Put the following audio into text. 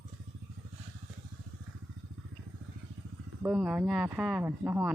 เบิ่งเอาหญ้าผ้าพุ่น ฮ้อน